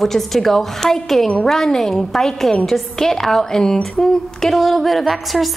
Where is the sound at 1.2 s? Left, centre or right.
Left.